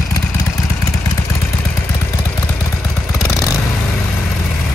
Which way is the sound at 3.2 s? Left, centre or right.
Left.